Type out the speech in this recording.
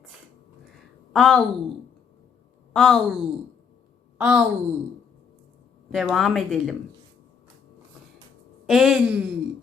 Al, al, al. Devam edelim. El.